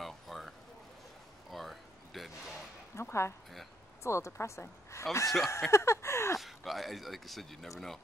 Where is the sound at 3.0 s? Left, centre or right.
Left.